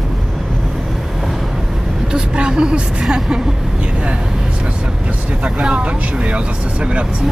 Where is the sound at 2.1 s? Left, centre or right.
Right.